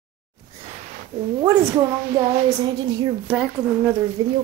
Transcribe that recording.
What is going on, guys? Anton here, back with another video.